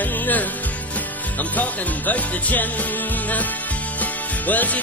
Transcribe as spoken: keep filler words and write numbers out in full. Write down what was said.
I'm talking about the gin. Well, she